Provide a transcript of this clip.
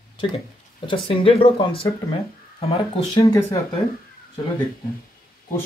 ठीक है। अच्छा, single draw concept में हमारा क्वेश्चन कैसे आता है, चलो देखते हैं।